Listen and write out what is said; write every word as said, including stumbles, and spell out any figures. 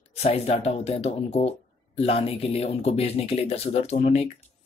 Size data होते हैं, तो उनको लाने के लिए, उनको भेजने के लिए इधर से उधर, तो उन्होंने एक।